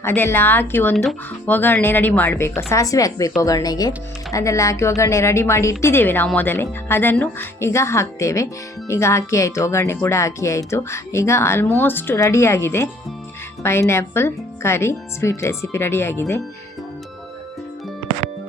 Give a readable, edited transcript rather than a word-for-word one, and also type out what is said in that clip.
ಅದೆಲ್ಲ ಹಾಕಿ ಒಂದು ಒಗ್ಗರಣೆ ರೆಡಿ ಮಾಡಬೇಕು. ಸಾಸಿವೆ ಹಾಕಬೇಕು ಒಗ್ಗರಣೆಗೆ. ಅದೆಲ್ಲ ಹಾಕಿ ಒಗ್ಗರಣೆ ರೆಡಿ ಮಾಡಿ ಇಟ್ಟಿದ್ದೇವೆ ನಾವು ಮೊದಲೇ. ಅದನ್ನು ಈಗ ಹಾಕ್ತೇವೆ. ಈಗ ಹಾಕಿ ಆಯಿತು, ಒಗ್ಗರಣೆ ಕೂಡ ಹಾಕಿ ಆಯಿತು. ಈಗ ಆಲ್ಮೋಸ್ಟ್ ರೆಡಿಯಾಗಿದೆ. ಪೈನಾಪಲ್ ಕರಿ ಸ್ವೀಟ್ ರೆಸಿಪಿ ರೆಡಿಯಾಗಿದೆ.